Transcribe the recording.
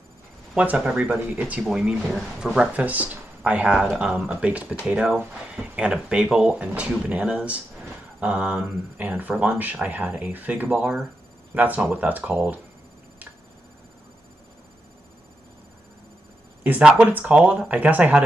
What's up, everybody? It's your boy Meme here. For breakfast, I had a baked potato and a bagel and 2 bananas. And for lunch, I had a fig bar. That's not what that's called. Is that what it's called? I guess I had